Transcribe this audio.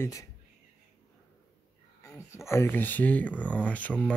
As you can see, we are so much.